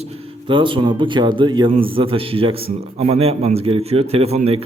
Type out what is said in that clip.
Daha sonra bu kağıdı yanınızda taşıyacaksınız. Ama ne yapmanız gerekiyor? Telefonun